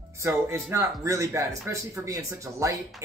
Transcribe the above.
So it's not really bad, especially for being such a light